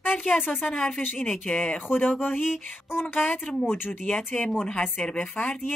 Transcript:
بلکه اساساً حرفش اینه که خودآگاهی اونقدر موجودیت منحصر به فردیه.